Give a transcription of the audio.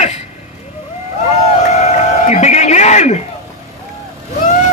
Ibigay niyo yan!